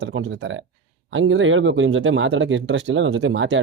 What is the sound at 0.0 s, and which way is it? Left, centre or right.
Speech, right.